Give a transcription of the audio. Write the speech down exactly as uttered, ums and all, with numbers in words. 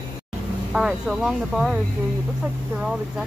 All right, so along the bar is the, looks like they're all exactly